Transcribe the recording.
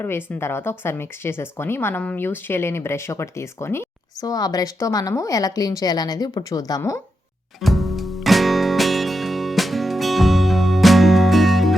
వేసిన తర్వాత ఒకసారి మిక్స్ చేసేసుకొని మనం యూస్ చేయలేని బ్రష్ ఒకటి తీసుకొని, సో ఆ బ్రష్తో మనము ఎలా క్లీన్ చేయాలనేది ఇప్పుడు చూద్దాము.